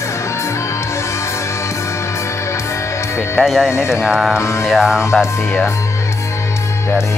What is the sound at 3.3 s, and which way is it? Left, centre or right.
Speech, centre.